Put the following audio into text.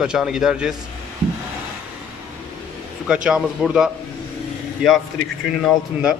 Kaçağını gidereceğiz. Su kaçağımız burada. Yağ filtre kütüğünün altında.